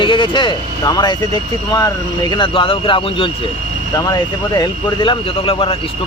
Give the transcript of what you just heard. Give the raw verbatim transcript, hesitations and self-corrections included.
লেগে গেছে। তো আমরা এসে দেখছি তোমার এখানে দাদা করে আগুন জ্বলছে। তো আমরা এসে পরে হেল্প করে দিলাম যতগুলো আবার স্টোক।